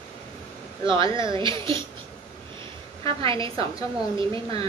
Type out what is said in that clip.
ร้อนเลย ถ้าภายใน2 ชั่วโมงนี้ไม่มา